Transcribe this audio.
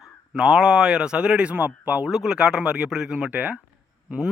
4000 சதுரடி சும்மா உள்ளுக்குள்ளே காட்டுற மாதிரி எப்படி இருக்குன்னு மட்டும்.